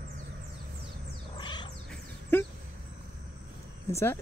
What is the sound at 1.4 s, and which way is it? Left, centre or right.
Cat, centre.